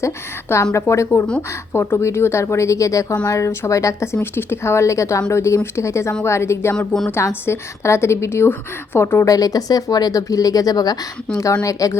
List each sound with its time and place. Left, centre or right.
0.5 s a woman's voice: left
6.7 s speech: centre
7.1 s a woman's voice: left
9.2 s speech: left
11.3 s a woman's voice: left